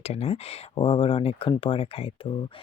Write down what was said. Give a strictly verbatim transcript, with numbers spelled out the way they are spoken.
না, ও আবার অনেকক্ষণ পরে খায়। তো।